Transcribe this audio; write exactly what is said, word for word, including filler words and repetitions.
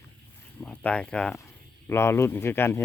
มาตายก็ รอรุ่นคือกัน.